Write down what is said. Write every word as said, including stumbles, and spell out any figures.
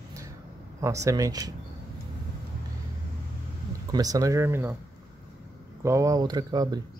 Ó, a semente começando a germinar, igual a outra que eu abri.